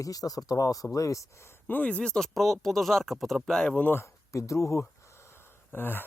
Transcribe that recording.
Сортова особливість. Ну і, звісно ж, плодожерка, потрапляє воно під другу.